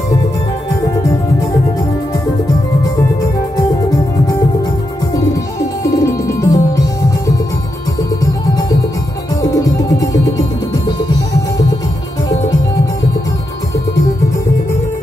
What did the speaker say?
(no speech)